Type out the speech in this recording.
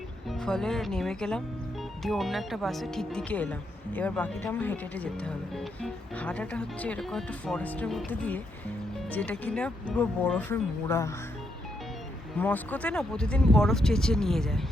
ফলে নেমে গেলাম, দিয়ে অন্য একটা বাসে ঠিক দিকে এলাম। এবার বাকিটা আমার হেঁটে হেঁটে যেতে হবে। হাঁটাটা হচ্ছে এরকম একটা ফরেস্টের মধ্যে দিয়ে, যেটা কিনা পুরো বরফের মোড়া। মস্কোতে না প্রতিদিন বরফ চেঁচে নিয়ে যায়।